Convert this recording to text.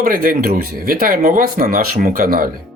Добрий день, друзі! Вітаємо вас на нашому каналі.